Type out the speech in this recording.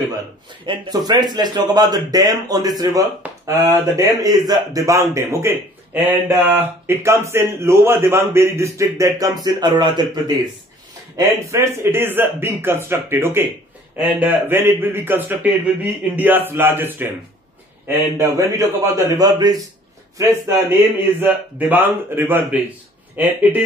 River. And so friends, let's talk about the dam on this river. The dam is the Dibang Dam, okay? And it comes in Lower Dibang Valley district that comes in Arunachal Pradesh. And friends, it is being constructed, okay? And when it will be constructed, it will be India's largest dam. And when we talk about the river bridge, friends, the name is Dibang River Bridge. And it